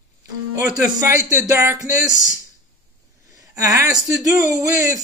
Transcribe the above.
or to fight the darkness, it has to do with